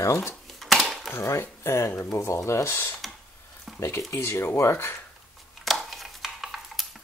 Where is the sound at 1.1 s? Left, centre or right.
Left.